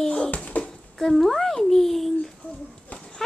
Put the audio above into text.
Good morning.